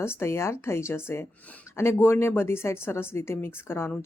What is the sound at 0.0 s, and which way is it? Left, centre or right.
Speech, left.